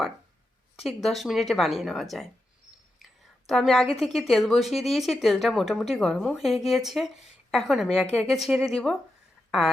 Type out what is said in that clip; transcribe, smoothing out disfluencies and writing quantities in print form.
ঠিক 10 মিনিটে বানিয়ে নেওয়া যায়। তো আমি আগে থেকে তেল বসিয়ে দিয়েছি, তেলটা মোটামুটি গরমও হয়ে গিয়েছে। এখন আমি একে একে ছেড়ে দিব। আর